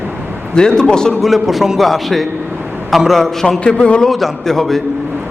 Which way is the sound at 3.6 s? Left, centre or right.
Left.